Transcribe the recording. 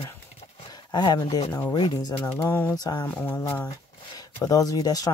I haven't did no readings in a long time online. For those of you that's trying